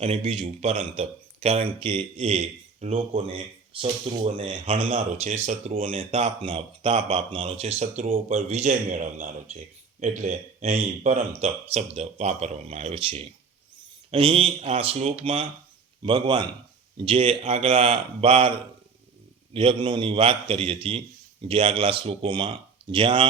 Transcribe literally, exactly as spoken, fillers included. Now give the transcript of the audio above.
અને બીજું પરંતપ, કારણ કે એ લોકોને, શત્રુઓને હણનારો છે, શત્રુઓને તાપના તાપ આપનારો છે, શત્રુઓ પર વિજય મેળવનારો છે, એટલે અહીં પરમ તપ શબ્દ વાપરવામાં આવ્યો છે. અહીં આ શ્લોકમાં ભગવાન જે આગલા બાર યજ્ઞોની વાત કરી હતી, જે આગલા શ્લોકોમાં જ્યાં.